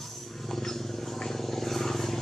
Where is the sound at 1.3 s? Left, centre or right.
Centre.